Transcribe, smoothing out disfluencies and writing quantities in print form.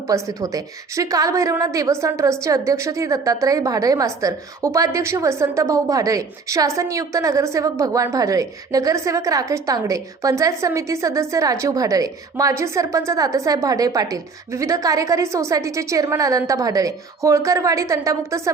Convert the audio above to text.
उपस्थित होते. श्री कालभैरवनाथ देवस्थान ट्रस्टचे अध्यक्ष श्री दत्तात्रय भाडळे मास्तर, उपाध्यक्ष वसंत भाऊ भाडळे, शासन नियुक्त नगरसेवक भगवान भाडळे, नगरसेवक राकेश तांगडे, पंचायत समिती सदस्य राजीव भाडळे, माजी सरपंच तात्यासाहेब भाडळे पाटील, विविध कार्यकारी सोसायटीचे चेअरमन अनंत भाडळे, होळकरवाडी तंटामुक्त.